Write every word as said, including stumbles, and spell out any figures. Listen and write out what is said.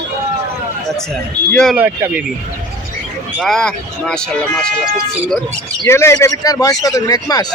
আচ্ছা, ইয়ে হলো একটা বেবি। বাহ, মাশাল্লাহ মাশাল্লাহ, খুব সুন্দর। ইয়ে হলো এই বেবিটার বয়স কত দিন? এক মাস?